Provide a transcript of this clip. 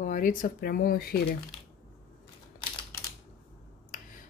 Говорится, в прямом эфире.